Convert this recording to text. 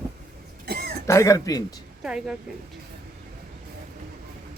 Tiger print. Tiger print.